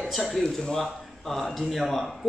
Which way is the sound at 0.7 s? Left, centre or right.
Centre.